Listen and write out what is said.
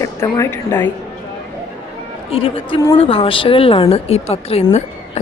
ശക്തമായിട്ടുണ്ടായി. 23 ഭാഷകളിലാണ് ഈ പത്രം ഇന്ന്.